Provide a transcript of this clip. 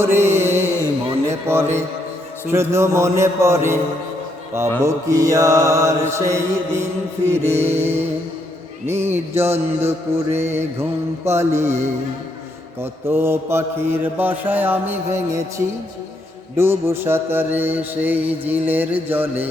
রে। মনে পড়ে, শুধু মনে পড়ে, পাবো কি আর সেই দিন ফিরে? নির্জন দুপুরে ঘুম পালিয়ে কত পাখির বাসায় আমি ভেঙেছি, ডুবো সাঁতারে সেই ঝিলের জলে।